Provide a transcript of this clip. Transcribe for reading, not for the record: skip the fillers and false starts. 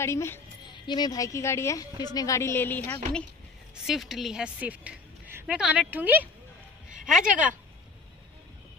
गाड़ी में, ये मेरे भाई की गाड़ी है, इसने गाड़ी ले ली है अपनी, स्विफ्ट ली है, स्विफ्ट। मैं कहाँ बैठूंगी, है जगह?